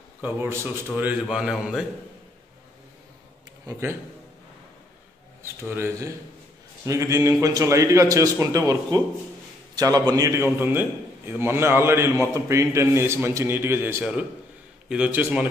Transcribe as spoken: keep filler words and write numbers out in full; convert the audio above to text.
Cupboards storage బాగానే ఉంది. Okay, storage మీకు దీన్ని ఇంకొంచెం లైట్గా చేసుకుంటే వర్క్ చాలా నీట్గా ఉంటుంది. ఇది మొన్న ఆల్రెడీ వీళ్ళు మొత్తం పెయింట్ అన్ని వేసి మంచి నీట్గా చేశారు. ఇది వచ్చేసి మనకి.